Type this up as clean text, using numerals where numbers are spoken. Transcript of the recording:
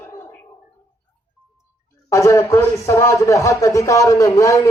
આજે કોળી સમાજને હક, અધિકાર અને ન્યાયની.